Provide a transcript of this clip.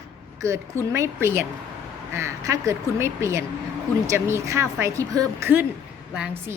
เกิดคุณไม่เปลี่ยน ถ้าเกิดคุณไม่เปลี่ยน คุณจะมีค่าไฟที่เพิ่มขึ้น ว่าจั่งซี้.